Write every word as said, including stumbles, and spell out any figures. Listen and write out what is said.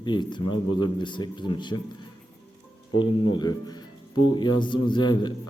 Bir ihtimal bozabilirsek bizim için olumlu oluyor. Bu yazdığımız yer.